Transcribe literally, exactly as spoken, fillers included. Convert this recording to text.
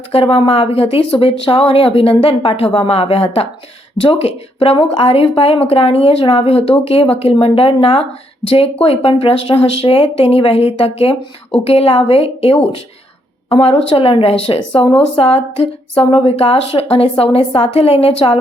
કરવામાં આવી હતી. શુભેચ્છાઓ અને અભિનંદન પાઠવવામાં આવ્યા હતા. જો કે પ્રમુખ આરીફભાઈ મકરાણીએ જણાવ્યું હતું કે વકીલ મંડળના જે કોઈ પણ પ્રશ્ન હશે તેની વહેલી તકે ઉકેલ આવે એવું જ અમારું ચલણ રહેશે. સૌનો સાથ, સૌનો વિકાસ અને સૌને સાથે લઈને ચાલવા.